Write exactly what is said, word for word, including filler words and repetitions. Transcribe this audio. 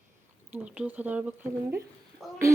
Olduğu kadar bakalım bir.